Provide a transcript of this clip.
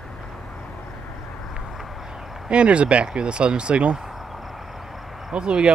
And there's a back view of the Southern Signal. Hopefully we got